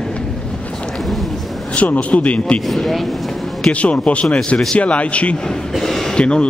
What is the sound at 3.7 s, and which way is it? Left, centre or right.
A man's voice, left.